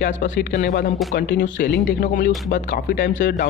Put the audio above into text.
के आसपास हिट करने के बाद हमको कंटिन्यू सेलिंग देखने को मिली। उसके बाद काफ़ी टाइम से डाउन।